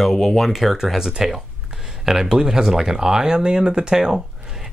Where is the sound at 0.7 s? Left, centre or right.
Centre.